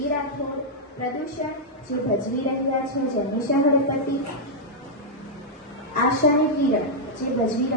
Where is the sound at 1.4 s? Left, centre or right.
Left.